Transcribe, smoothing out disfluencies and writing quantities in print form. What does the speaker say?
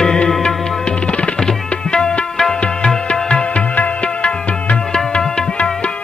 (no speech)